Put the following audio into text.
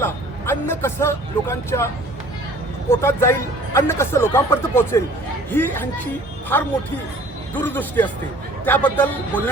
अन्न कसं लोकांच्या पोटात जाईल, अन्न कसं लोकांपर्यंत पोहोचेल, ही ह्यांची फार मोठी दूरदृष्टी असते. त्याबद्दल बोलण्या.